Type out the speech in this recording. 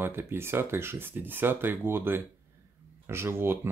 Это 50-е, 60-е годы животные.